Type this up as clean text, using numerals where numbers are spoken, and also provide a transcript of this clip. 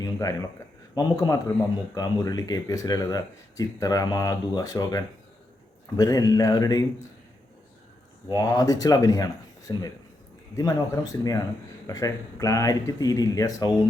കാര്യങ്ങളൊക്കെ. മമ്മൂക്ക മാത്രമല്ല, Mammukka, Murali, KPS Lalitha, Chithra, Madhu, Ashokan, ഇവരെല്ലാവരുടെയും വാദിച്ചുള്ള അഭിനയമാണ് സിനിമയിൽ. അതിമനോഹരം സിനിമയാണ്. പക്ഷേ ക്ലാരിറ്റി തീരെയില്ല, സൗണ്ട്.